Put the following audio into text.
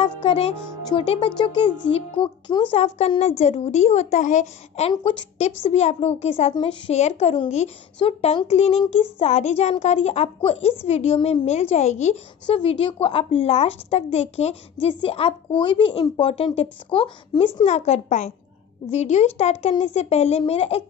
साफ़ करें, छोटे बच्चों के जीभ को क्यों साफ़ करना ज़रूरी होता है एंड कुछ टिप्स भी आप लोगों के साथ मैं शेयर करूंगी। सो टंग क्लीनिंग की सारी जानकारी आपको इस वीडियो में मिल जाएगी। सो वीडियो को आप लास्ट तक देखें जिससे आप कोई भी इम्पोर्टेंट टिप्स को मिस ना कर पाएँ। वीडियो स्टार्ट करने से पहले मेरा एक